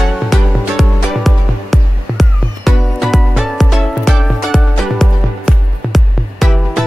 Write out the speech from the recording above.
(no speech)